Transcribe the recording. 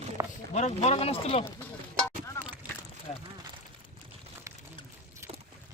বড় বড় মানুষ তুলো।